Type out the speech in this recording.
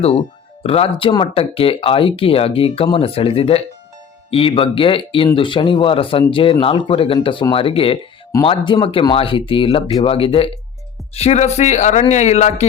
ರಾಜ್ಯ ಮಟ್ಟಕ್ಕೆ ಆಯ್ಕೆಯಾಗಿ ಗಮನ ಸೆಳೆದಿದೆ. ಈ ಬಗ್ಗೆ ಇಂದು ಶನಿವಾರ ಸಂಜೆ 4:30 ಗಂಟೆ ಸುಮಾರಿಗೆ ಮಾಧ್ಯಮಕ್ಕೆ ಮಾಹಿತಿ ಲಭ್ಯವಾಗಿದೆ. ಶಿರಸಿ ಅರಣ್ಯ ಇಲಾಖೆ.